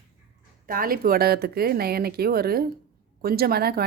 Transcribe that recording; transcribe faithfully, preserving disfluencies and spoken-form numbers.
தாளிப்பு வடகத்துக்கு நான் இன்றைக்கி ஒரு கொஞ்சமாக தான்.